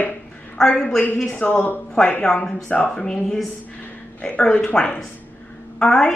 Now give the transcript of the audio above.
Arguably, he's still quite young himself. I mean, he's early 20s. I